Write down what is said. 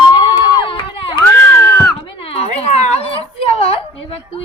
হবে না, হবে না, হবে না, আমি এসছি আবার। এবার তুই।